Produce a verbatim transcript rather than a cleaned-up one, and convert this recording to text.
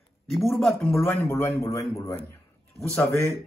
Diburu batu mbolwanyi mbolwanyi mbolwanyi mbolwanyi. Vous savez.